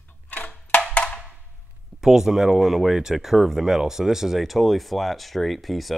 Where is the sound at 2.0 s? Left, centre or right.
Centre.